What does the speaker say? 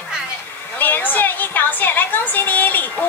连线一条线，来恭喜你礼物。